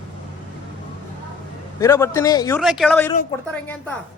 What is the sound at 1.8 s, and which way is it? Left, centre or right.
Speech, centre.